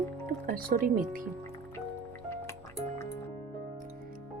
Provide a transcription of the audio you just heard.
একটু কাসুরি মেথি।